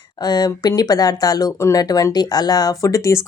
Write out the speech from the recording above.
పిండి పదార్థాలు ఉన్నటువంటి అలా ఫుడ్.